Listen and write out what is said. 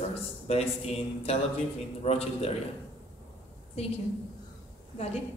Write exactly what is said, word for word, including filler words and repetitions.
Based in Tel Aviv, in Rothschild area. Thank you. Gali?